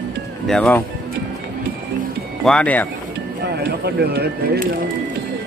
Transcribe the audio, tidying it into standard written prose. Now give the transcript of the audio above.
Đẹp không? Quá đẹp. Nó có đường tới đâu.